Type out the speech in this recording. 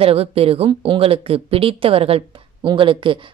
பெருகும். உங்களுக்கு பிடித்தவர்கள் உங்களுக்கு